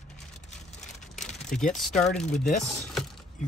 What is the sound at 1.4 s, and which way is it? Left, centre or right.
Speech, centre.